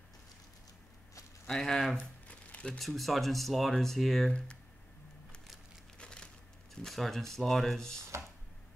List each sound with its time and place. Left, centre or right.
1.5 s speech: centre
2.2 s crumpling: centre
2.8 s speech: centre
5.9 s a sound: centre
6.7 s speech: centre